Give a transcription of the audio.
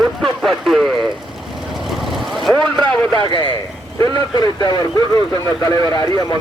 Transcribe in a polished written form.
முத்துப்பட்டி. மூன்றாவதாக செல்லத்துரை தேவர் கூட்டுறவு சங்க தலைவர்.